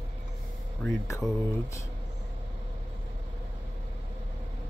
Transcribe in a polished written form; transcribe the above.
Read codes.